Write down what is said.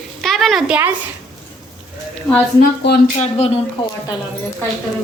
काय बनवते आज? आज ना कॉर्न चाट बनवून खाऊ वाटायला लागले काहीतरी.